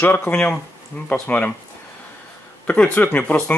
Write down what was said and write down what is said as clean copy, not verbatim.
Жарко в нем. Ну, посмотрим. Такой цвет мне просто